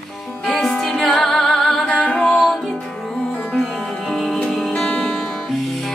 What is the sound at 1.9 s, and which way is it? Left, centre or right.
Music, centre.